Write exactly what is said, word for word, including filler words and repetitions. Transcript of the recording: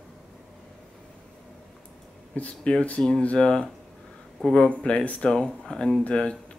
It's built in the Google Play Store and uh,